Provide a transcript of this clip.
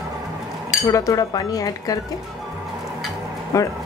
थोड़ा थोड़ा पानी ऐड करके और।